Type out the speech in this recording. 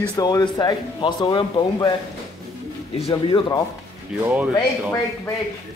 Ist da alles Zeug? Hast du einen Baum bei? Ist ja wieder drauf. Ja, das ist drauf. Weg, weg, weg!